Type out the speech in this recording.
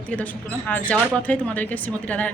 থেকে দর্শন করলাম। আর যাওয়ার পথে তোমাদেরকে শ্রীমতী রাধারানী।